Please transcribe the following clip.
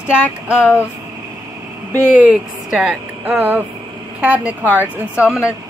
Big stack of cabinet cards. And so I'm going to